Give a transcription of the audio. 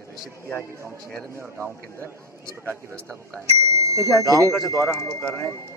निर्देशित किया है कि टाउन शहर में और गांव के अंदर इस प्रकार की व्यवस्था को कायम करें। गाँव का जो दौरा हम लोग कर रहे हैं।